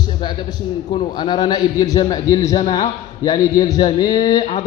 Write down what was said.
بعد باش نكونوا، أنا راه نائب ديال الجماعة، يعني ديال جميع.